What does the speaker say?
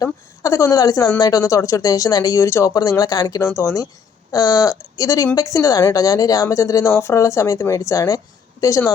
അതൊക്കെ ഒന്ന് തളിച്ച് നന്നായിട്ടൊന്ന് തുടച്ചു കൊടുത്തതിന് ശേഷം ഈ ഒരു ചോപ്പർ നിങ്ങളെ കാണിക്കണമെന്ന് തോന്നി. ഇതൊരു ഇമ്പെക്സിന്റെതാണ് കേട്ടോ. ഞാൻ രാമചന്ദ്രൻ ഓഫറുള്ള സമയത്ത് മേടിച്ചതാണ്. അത്യാവശ്യം.